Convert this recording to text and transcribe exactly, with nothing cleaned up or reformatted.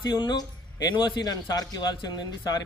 ఉన్ను ఎన్ఓసి నన్ను సార్కి ఇవ్వాల్సి ఉంది సార్.